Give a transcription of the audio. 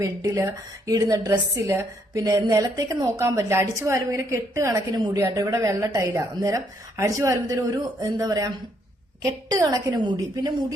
ബെഡില്, ഇടുന്ന ഡ്രസ്സില്, പിന്നെ നിലത്തേക്ക് നോക്കാൻ പറ്റില്ല. അടിച്ചു വാരുമ്പോ ഇങ്ങനെ കെട്ട് കണക്കിന് മുടിയാട്ടോ. ഇവിടെ വെള്ള ടൈലാ. അന്നേരം അടിച്ചു വാരുമ്പോഴത്തേനും ഒരു എന്താ പറയാ കെട്ട് കണക്കിന് മുടി. പിന്നെ മുടി.